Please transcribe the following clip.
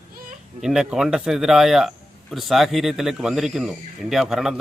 ഇന്ന് കോൺഗ്രസിനെതിരായ ഒരു സാഹചര്യത്തിലേക്ക് വന്നിരിക്കുന്നു. ഇന്ത്യ ഭരണം.